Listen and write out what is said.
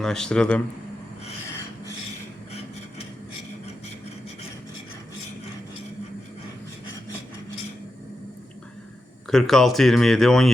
Yakınlaştıralım. 46 27 17.